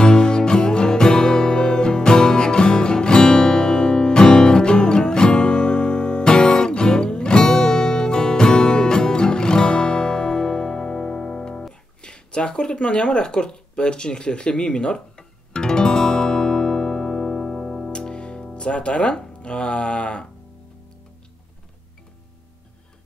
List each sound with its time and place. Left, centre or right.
0.0 s music: centre
12.0 s a sound: left; by 17.9 s centre
17.9 s music: left
18.7 s speech: left